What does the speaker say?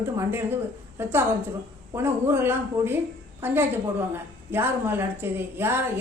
மண்டையிலேருந்து ரத்தம் ஆரம்பிச்சிடும். உடனே ஊரெல்லாம் கூடி பஞ்சாயத்து போடுவாங்க. யார் மேலே அடித்தது, யார்.